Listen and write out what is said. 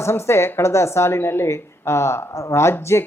ಸಂಸ್ಥೆ ಕಳೆದ ಸಾಲಿನಲ್ಲಿ ರಾಜ್ಯ.